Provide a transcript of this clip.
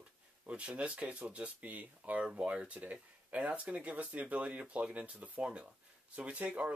which in this case will just be our wire today, and that's going to give us the ability to plug it into the formula. So we take our